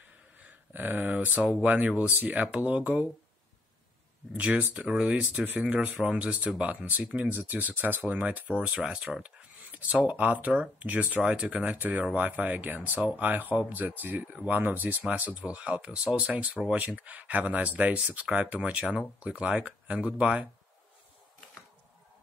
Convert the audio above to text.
So when you will see Apple logo, just release two fingers from these two buttons. It means that you successfully made force restart. So after, just try to connect to your Wi-Fi again. So I hope that one of these methods will help you. So thanks for watching, have a nice day, subscribe to my channel, click like, and goodbye.